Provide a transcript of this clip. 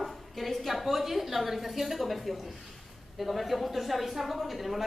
Queréis que apoye la organización de Comercio Justo. De Comercio Justo sabéis algo porque tenemos la